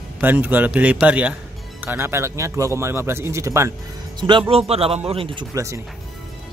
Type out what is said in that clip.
Ban juga lebih lebar ya, karena peleknya 2,15 inci depan, 90/80 ring 17 ini.